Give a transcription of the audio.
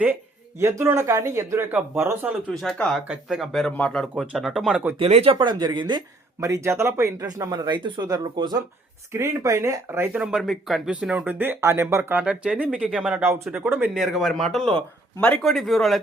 ఎద్దులను కానీ ఎద్దుల యొక్క భరోసాలు చూశాక ఖచ్చితంగా బేరం మాట్లాడుకోవచ్చు అన్నట్టు మనకు తెలియచెప్పడం జరిగింది. మరి జతలపై ఇంట్రెస్ట్ ఉన్న మన రైతు సోదరుల కోసం స్క్రీన్ పైనే రైతు నెంబర్ మీకు కనిపిస్తూనే ఉంటుంది. ఆ నెంబర్ కాంటాక్ట్ చేయండి. మీకు ఇంకేమైనా డౌట్స్ ఉంటే కూడా మీరు నేరుగా వారి మాటల్లో మరికొన్ని వివరాలు అయితే.